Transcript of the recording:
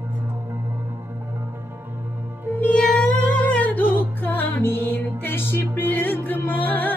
Mi-aduc aminte și plâng, mă.